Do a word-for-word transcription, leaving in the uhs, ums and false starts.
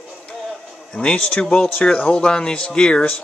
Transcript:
And these two bolts here that hold on these gears.